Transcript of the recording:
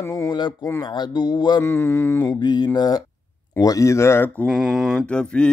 لكم عدوا مبينا. وإذا كنت في.